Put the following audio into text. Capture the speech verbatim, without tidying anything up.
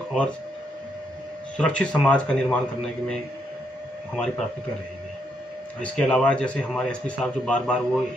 और सुरक्षित समाज का निर्माण करने में हमारी प्राथमिकता रहेगी। इसके अलावा जैसे हमारे एस पी साहब जो बार बार वो।